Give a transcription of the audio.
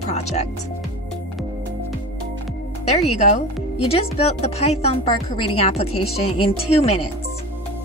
project. There you go. You just built the Python barcode reading application in 2 minutes.